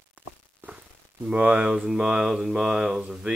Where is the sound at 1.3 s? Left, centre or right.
Right.